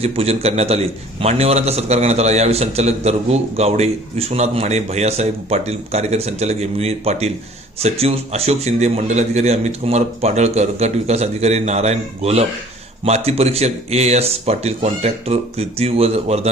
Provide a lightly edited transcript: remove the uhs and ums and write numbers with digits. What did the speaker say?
पूजन करण्यात आले. मान्यवरांचा सत्कार करण्यात आला. यावेळी संचालक दरगू गावडे, विश्वनाथ माने, भैयासाहेब पाटील, कार्यकारी संचालक MV Patil, सचिव अशोक शिंदे, मंडल अधिकारी अमित कुमार पाडळकर, गट विकास अधिकारी नारायण घोलप, माती परीक्षक AS Patil, contractor Kirti Vardhan.